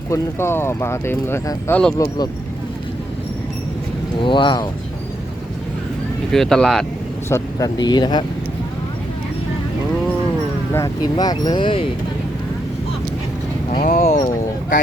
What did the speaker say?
คนก็มาเต็มเลยฮะเอาหลบหลบหลบ ว้าว นี่คือตลาดสดจันดีนะฮะ โอ้ น่ากินมากเลย โอ้ไก่